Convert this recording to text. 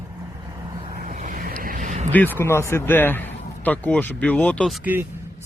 Диск у нас іде також білотовський.